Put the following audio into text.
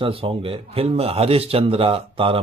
Song है। Film Harishchandra तारा।